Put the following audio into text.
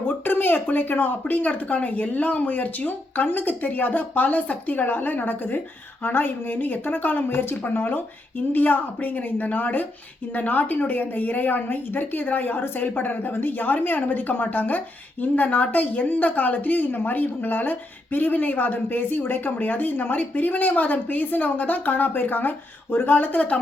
ஒற்றுமையை குலைக்கணும் அப்படிங்கிறதுக்கான எல்லா முயற்சியும் கண்ணுக்கு தெரியாத பல சக்திகளால் நடக்குது. ஆனால் இவங்க இன்னும் எத்தனை காலம் முயற்சி பண்ணாலும் இந்தியா அப்படிங்கிற இந்த நாடு, இந்த நாட்டினுடைய அந்த இறையாண்மை, இதற்கு எதிராக யாரும் செயல்படுறதை வந்து யாருமே அனுமதிக்க மாட்டாங்க. இந்த நாட்டை எந்த காலத்திலையும் இந்த மாதிரி இவங்களால பிரிவினைவாதம் பேசி உடைக்க முடியாது. இந்த மாதிரி பிரிவினைவாதம் பேசினவங்க தான் காணா போயிருக்காங்க. ஒரு காலத்தில்.